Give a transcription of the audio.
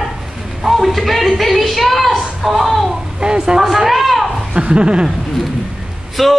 Oh, it's very delicious. Oh, Yes, I want masarap. So,